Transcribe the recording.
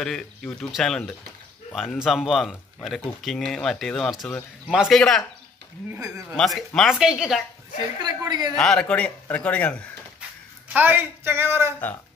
ഒരു യൂട്യൂബ് ചാനലുണ്ട്, വൻ സംഭവമാണ്. മറ്റേ കുക്കിങ് മറ്റേത് മറിച്ചത്. മാസ്ക് കഴിക്കടാ, മാസ്ക് കഴിക്ക. ശരിക്കും റെക്കോർഡിങ്. ആ, റെക്കോർഡിംഗ് ആണ്. ഹായ് ചങ്ങായി. ആ.